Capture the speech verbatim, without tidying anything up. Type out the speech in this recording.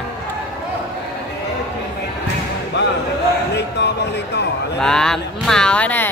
បាទលេខតបងលេខត បាទមកហើយណែ។